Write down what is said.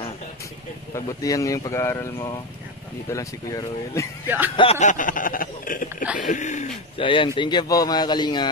Pagbutihan mo yung pag-aaral mo. Dito lang si Kuya Roel. So ayan, thank you po mga kalinga.